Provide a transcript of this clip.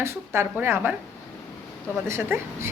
আসুক, তারপরে আবার তোমাদের সাথে।